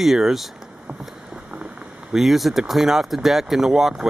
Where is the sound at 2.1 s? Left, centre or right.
Centre.